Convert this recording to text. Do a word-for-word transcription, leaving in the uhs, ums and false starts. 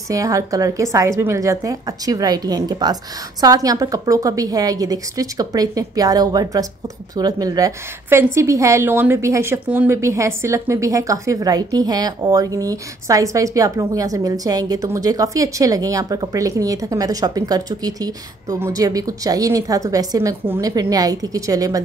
हैं, हर कलर के साइज़ भी मिल जाते हैं, अच्छी वैरायटी है इनके पास। साथ यहाँ पर कपड़ों का भी है, ये देख स्टिच कपड़े इतने प्यारा हुआ ड्रेस बहुत खूबसूरत मिल रहा है। फैंसी भी है, लॉन में भी है, शफून में भी है, सिल्क में भी है, काफ़ी वैरायटी है और यानी साइज़ वाइज भी आप लोगों को यहाँ से मिल जाएंगे। तो मुझे काफ़ी अच्छे लगे यहाँ पर कपड़े, लेकिन ये था कि मैं तो शॉपिंग कर चुकी थी तो मुझे अभी कुछ चाहिए नहीं था, तो वैसे मैं घूमने फिरने आई थी कि चले।